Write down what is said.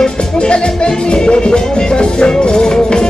Nunca le ha tenido compasión.